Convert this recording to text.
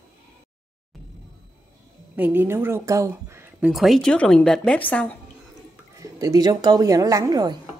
Mình đi nấu rau câu, mình khuấy trước rồi mình bật bếp sau. Tại vì rau câu bây giờ nó lắng rồi.